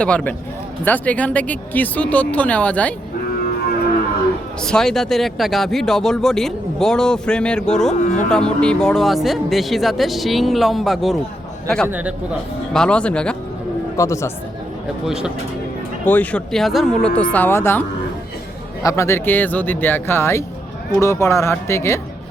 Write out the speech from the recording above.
পারবেন। জাস্ট এখান থেকে কিছু তথ্য নেওয়া যায়। 6 দাঁতের একটা গাভী, ডবল বডির, বড় ফ্রেমের গরু, মোটামুটি বড় আছে, দেশি জাতের শিং লম্বা গরু। কাকা ভালো আছেন? কাকা কত চাচ্ছেন? 65। 65,000 মূলত চাওয়া দাম। আপনাদেরকে যদি দেখাই পুরো পাড়ার হাট থেকে।